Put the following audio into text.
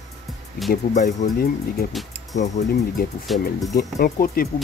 Li gen pou bay volim, li gen pou pran volim, li gen pou fèmen. Li gen yon kote pou.